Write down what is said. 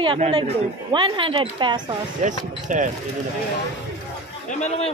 Kuya, kulay blue. 100 pesos. Yes, sir. Pili na po. Eh, meron kayong